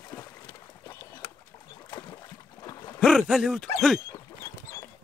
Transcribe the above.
Hirr, hadi, hadi.